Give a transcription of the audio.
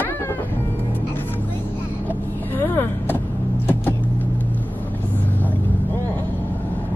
Yeah.